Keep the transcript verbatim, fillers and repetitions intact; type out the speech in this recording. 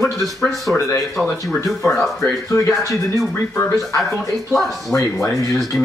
Went to the Sprint store today and saw that you were due for an upgrade, so we got you the new refurbished iPhone eight Plus. Wait, why didn't you just give me